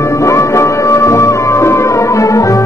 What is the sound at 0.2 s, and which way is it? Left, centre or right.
Music, left.